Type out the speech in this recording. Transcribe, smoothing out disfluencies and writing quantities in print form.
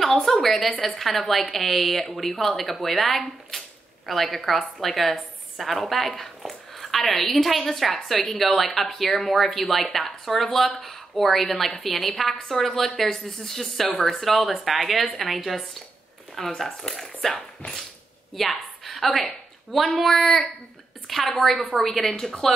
Also wear this as kind of like a, what do you call it? Like a boy bag or like a cross, like a saddle bag. I don't know. You can tighten the strap so it can go like up here more if you like that sort of look, or even like a fanny pack sort of look. This is just so versatile, this bag is, and I'm obsessed with it. So yes. Okay, one more category before we get into clothes.